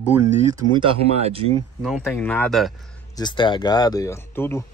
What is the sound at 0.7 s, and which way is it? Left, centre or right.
Speech, centre.